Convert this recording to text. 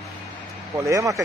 Polema,